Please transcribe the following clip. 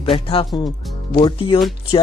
बैठा हूँ, बोटी और चाय।